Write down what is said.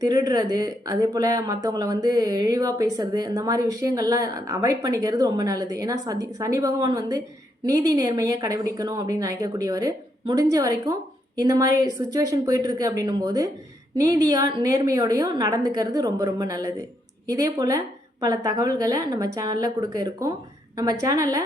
திருடுறது, அதே போல் மற்றவங்கள வந்து இழிவாக பேசுறது, இந்த மாதிரி விஷயங்கள்லாம் அவாய்ட் பண்ணிக்கிறது ரொம்ப நல்லது. ஏன்னா சனி பகவான் வந்து நீதி நேர்மையை கடைபிடிக்கணும் அப்படின்னு நினைக்கக்கூடியவர். முடிஞ்ச வரைக்கும் இந்த மாதிரி சுச்சுவேஷன் போயிட்டுருக்கு அப்படின்னும் போது நீதியாக நேர்மையோடையும் நடந்துக்கிறது ரொம்ப ரொம்ப நல்லது. இதே போல் பல தகவல்களை நம்ம சேனலில் கொடுக்க இருக்கோம். நம்ம சேனலை.